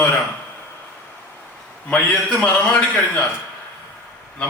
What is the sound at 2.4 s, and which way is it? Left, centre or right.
Speech, centre.